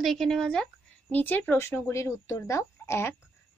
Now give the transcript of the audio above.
দেখে নেওয়া যাক। নিচের প্রশ্নগুলির উত্তর দাও। 1।